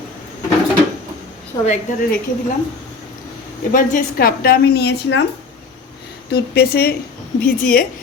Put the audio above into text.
সব একধারে রেখে দিলাম। এবার যে স্ক্রাবটা আমি নিয়েছিলাম টুথপেস্টে ভিজিয়ে,